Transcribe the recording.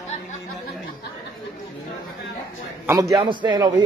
I'm gonna stand over here.